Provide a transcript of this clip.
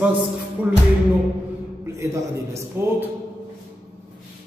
السقف كله دايرينو بالاضاءة ديال les spots.